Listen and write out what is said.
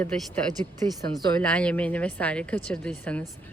Ya da işte acıktıysanız, öğlen yemeğini vesaire kaçırdıysanız.